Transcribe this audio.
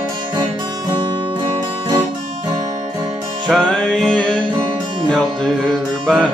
Cheyenne knelt there by